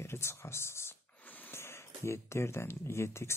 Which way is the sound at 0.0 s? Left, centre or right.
Left.